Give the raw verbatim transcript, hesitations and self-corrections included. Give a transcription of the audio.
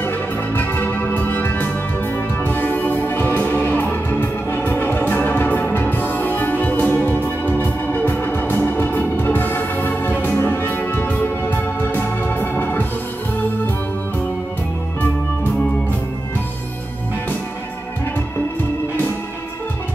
(no speech)